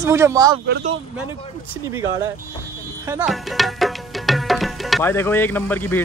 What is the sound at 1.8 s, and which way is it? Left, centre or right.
Speech, centre.